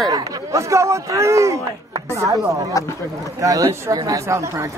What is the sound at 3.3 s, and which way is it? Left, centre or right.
Speech, right.